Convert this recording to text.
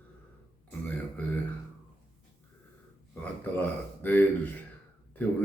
그러네요. 갔다가 내일 퇴원해.